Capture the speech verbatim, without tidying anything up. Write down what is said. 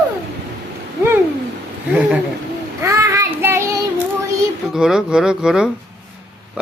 ঘোরো ঘোরো ঘোরো।